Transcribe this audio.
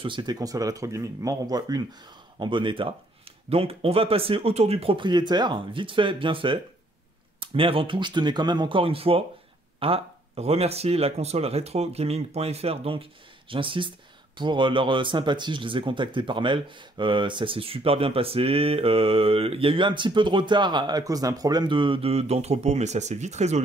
Société Console Rétro Gaming m'en renvoie une en bon état. Donc, on va passer autour du propriétaire, vite fait, bien fait. Mais avant tout, je tenais quand même encore une fois à remercier la console retrogaming.fr. Donc, j'insiste pour leur sympathie. Je les ai contactés par mail. Ça s'est super bien passé. Il y a eu un petit peu de retard à cause d'un problème d'entrepôt, mais ça s'est vite résolu.